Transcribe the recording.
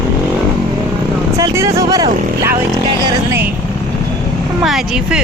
चल, तिथंच उभं राहू, लावायची काय गरज नाही. माझी.